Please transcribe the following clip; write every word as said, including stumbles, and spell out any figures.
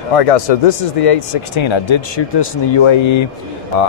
All right, guys, so this is the eight sixteen. I did shoot this in the U A E. Uh,